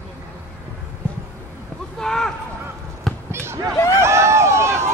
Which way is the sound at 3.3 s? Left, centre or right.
Right.